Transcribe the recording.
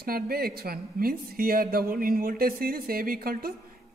X0 by X1 means here the in voltage series AV equal to